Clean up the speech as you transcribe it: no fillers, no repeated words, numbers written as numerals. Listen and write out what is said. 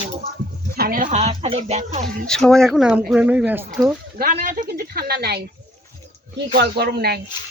ধানের হাওয়া খালে ব্যথা। সবাই এখন আম কুড়ানোয় ব্যস্ত। গ্রামে তো কিন্তু ঠান্ডা নাই, কি কয় গরম নাই।